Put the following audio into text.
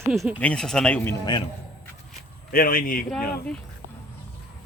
Ganyan sa sanay uminom. Ayan o. Ayan o, inihigop niya, oh. Grabe.